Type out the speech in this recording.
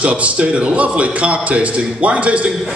Upstate at a lovely cock tasting, wine tasting.